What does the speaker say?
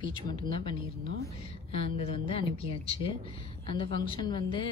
Speech மட்டும்தான் பண்ணியிருந்தோம். அந்த இது வந்து அனுப்பியாச்சு. அந்த ஃபங்க்ஷன் வந்து.